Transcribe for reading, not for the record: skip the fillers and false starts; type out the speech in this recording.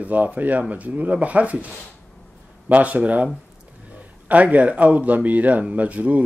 إضافة يا مجرورة بحرف جر. باشە برام، ئەگەر ئەو ضەمیرە مەجرور.